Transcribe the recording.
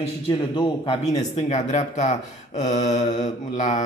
Și cele două cabine, stânga-dreapta, la